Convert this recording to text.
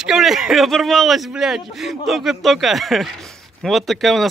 Блядь, оборвалась, блядь. Только-только. Вот такая у нас.